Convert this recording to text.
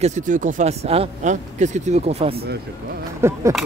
Qu'est-ce que tu veux qu'on fasse, hein? Qu'est-ce que tu veux qu'on fasse? Ben, je sais pas. Hein.